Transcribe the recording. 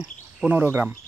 15 গ্রাম।